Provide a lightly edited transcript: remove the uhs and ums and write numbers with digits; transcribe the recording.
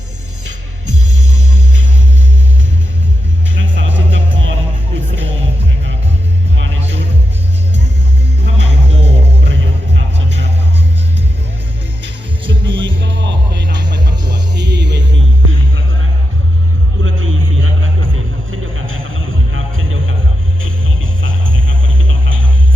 นางสาวจินตพรอุศวงศ์นะครับ มาในชุด ผ้าไหมโฮประยุกต์ครับเชิญครับ ชุดนี้ก็เคยนำไปประกวดที่เวทีอินรัตน กุรตีศรีรัตนโกสินทร์เช่นเดียวกันนะครับน้องหลุมครับ เช่นเดียวกับชุดน้องบิ่มใส่นะครับวันนี้พี่ต่อทำ